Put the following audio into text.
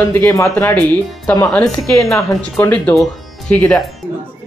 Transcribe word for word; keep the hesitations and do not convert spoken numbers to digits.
ಮಾತನಾಡಿ ತಮ್ಮ ಅನಿಸಿಕೆಯನ್ನ ಹಂಚಿಕೊಂಡಿದ್ದು ಹೀಗಿದೆ.